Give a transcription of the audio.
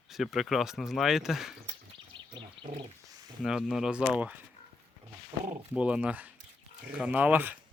Всі прекрасно знаєте. Неодноразово була на каналах.